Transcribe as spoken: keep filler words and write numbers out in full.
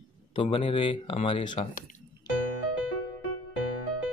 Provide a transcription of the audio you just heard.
तो बने रहे हमारे साथ।